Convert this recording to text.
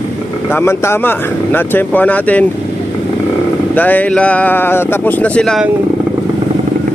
Tama-tama, natsyempohan natin dahil tapos na silang.